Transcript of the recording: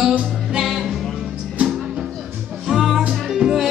Of that heartbreak.